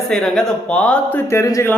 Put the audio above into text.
செய்யறாங்க, அதை பார்த்து தெரிஞ்சுக்கலாம்.